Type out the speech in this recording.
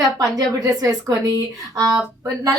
Punjabi dress వేసుకొని.